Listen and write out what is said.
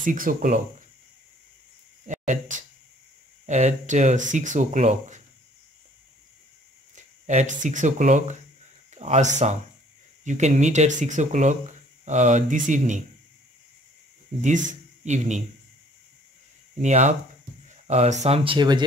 6 o'clock, at 6 o'clock, at 6 o'clock आज शाम। You can meet at 6 o'clock this evening, this evening, यानी आप शाम 6 बजे।